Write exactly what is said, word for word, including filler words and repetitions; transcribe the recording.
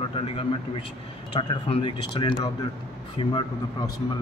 Ligament, which started from the distal end of the femur to the proximal.